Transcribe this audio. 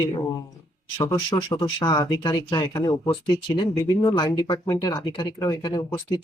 সদস্য সদস্য আধিকারিকরা এখানে উপস্থিত ছিলেন, বিভিন্ন লাইন ডিপার্টমেন্টের আধিকারিকরাও এখানে উপস্থিত।